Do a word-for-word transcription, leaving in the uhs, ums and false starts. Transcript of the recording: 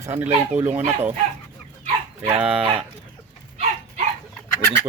Sa kanila yung kulungan na to. Kaya pwedeng.